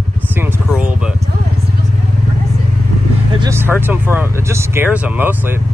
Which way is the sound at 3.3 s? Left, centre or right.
Centre.